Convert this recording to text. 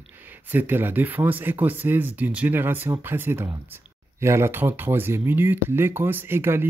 C'était la défense écossaise d'une génération précédente. Et à la 33e minute, l'Écosse égalise.